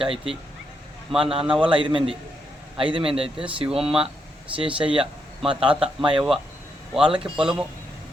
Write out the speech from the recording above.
పంచాయతీ. మా నాన్న వాళ్ళు 5 మంది. 5 మంది అయితే శివమ్మ, శేషయ్య, మా తాత, మా యవ్వ వాళ్ళకి పొలము.